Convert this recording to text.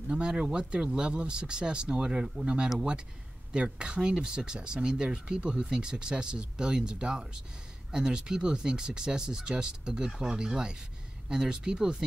No matter what their level of success, no matter what their kind of success. I mean, there's people who think success is billions of dollars, and there's people who think success is just a good quality life, and there's people who think